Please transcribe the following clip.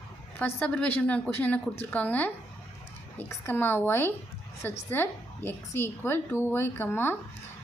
First subdivision question என்ன கொடுத்துருக்காங்க? X comma y such that x equal 2y comma.